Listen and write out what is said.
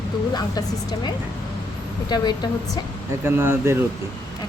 দুল আংটা সিস্টেমের। এটা ওয়েটটা হচ্ছে 1 আনা 1.5 রতি।